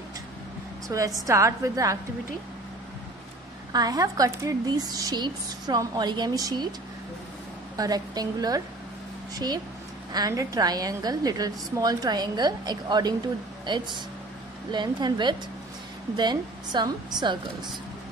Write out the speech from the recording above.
So let's start with the activity. I have cutted these shapes from origami sheet, a rectangular shape and a triangle, little small triangle according to its length and width, then some circles.